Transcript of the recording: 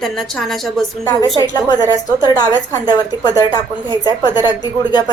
त्यांना छान अशा बसून डाव्या साईडला पदर असतो, तर डाव्याच खांद्यावरती पदर टाकून घ्यायचा आहे. पदर अगदी गुडघ्यापर्यंत.